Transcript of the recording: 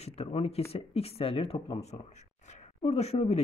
Eşittir 12 ise x değerleri toplamı sorulmuş. Burada şunu bileceğiz.